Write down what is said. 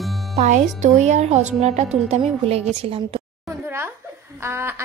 পায়েস, দই আর হজমোলাটা তুলতে আমি ভুলে গেছিলাম। তো বন্ধুরা,